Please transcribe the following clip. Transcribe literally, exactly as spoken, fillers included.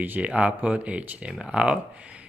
V G A output, H D M I out.